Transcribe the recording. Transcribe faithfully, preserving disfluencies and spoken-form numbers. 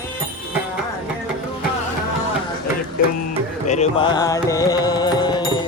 பெருமாளே.